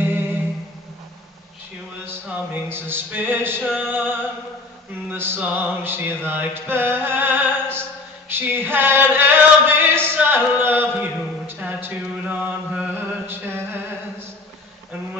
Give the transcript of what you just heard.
She was humming Suspicion, the song she liked best. She had Elvis, I love you tattooed on her chest. And